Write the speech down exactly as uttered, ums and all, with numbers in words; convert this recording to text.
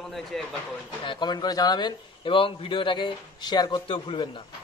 কেমন হয়েছে একবার কমেন্ট। হ্যাঁ, কমেন্ট করে জানাবেন এবং ভিডিওটাকে শেয়ার করতেও ভুলবেন না।